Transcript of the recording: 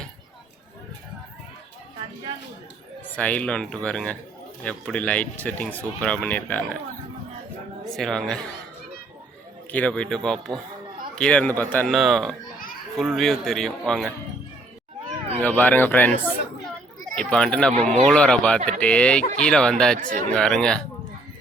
சைடில் வந்துட்டு பாருங்க, எப்படி லைட் செட்டிங் சூப்பராக பண்ணியிருக்காங்க. சரி வாங்க, கீழே போயிட்டு பார்ப்போம். கீழே இருந்து பார்த்தா இன்னும் ஃபுல் வியூ தெரியும். வாங்க, இங்கே பாருங்கள் ஃப்ரெண்ட்ஸ், இப்போ வந்துட்டு நம்ம மூலவரை பார்த்துட்டு கீழே வந்தாச்சு. இங்கே பாருங்க.